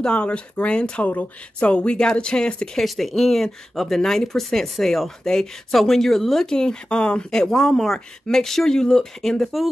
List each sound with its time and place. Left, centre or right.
0.0 s speech: centre
2.8 s speech: centre